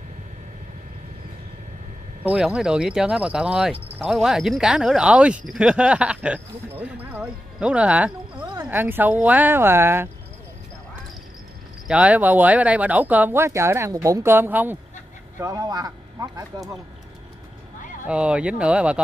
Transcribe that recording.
Tôi không thấy đường gì hết trơn á bà con ơi. Tối quá là dính cá nữa rồi. Nuốt lưỡi nó má ơi. Nuốt nữa hả? Nuốt nữa. Ăn sâu quá mà. Trời ơi, bà Huệ ở đây bà đổ cơm quá trời, nó ăn một bụng cơm không? Cơm không à? Mót nãy cơm không? Ờ, dính nữa bà con.